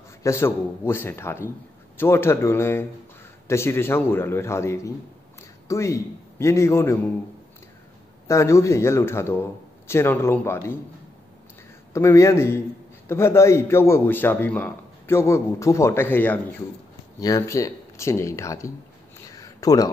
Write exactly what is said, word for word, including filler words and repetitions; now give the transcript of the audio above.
လက်စွပ်ကိုဝတ်ဆင်ထားသည်။ကျောအထက်တွင်လည်းတရှိတချောင်းကိုသာလွယ်ထားသေးသည်။သူ၏မြင်းဒီကုန်းတွင်မူတန်ကြိုးဖြင့်ရက်လုထားသောခြင်းတောင်တစ်လုံးပါသည်။သမင်မယံသည်တစ်ဖက်သား၏ပျော့ကွက်ကိုရှာပြီးမှပျော့ကွက်ကိုထိုးဖောက်တိုက်ခိုက်ရမည်ဟုဉာဏ်ဖြင့်ချင့်ချိန်ထားသည်။ထို့နောက်။